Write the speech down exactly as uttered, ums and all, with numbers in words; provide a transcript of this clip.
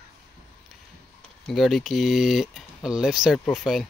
गाड़ी की left side profile.